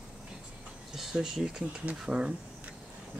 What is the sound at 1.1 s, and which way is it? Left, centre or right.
Speech, centre.